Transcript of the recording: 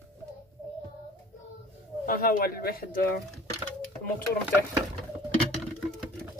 ها هو الواحد الموتور نتاعها.